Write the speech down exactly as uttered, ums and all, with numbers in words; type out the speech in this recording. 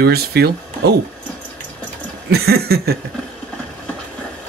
Viewers feel? Oh.